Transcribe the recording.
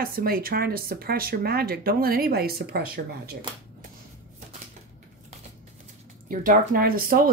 Somebody trying to suppress your magic. Don't let anybody suppress your magic. Your dark night of the soul.